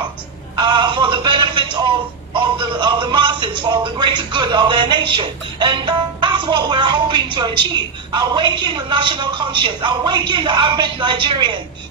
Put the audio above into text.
For the benefit of the masses, for the greater good of their nation. And that's what we're hoping to achieve, awaken the national conscience, awaken the average Nigerian.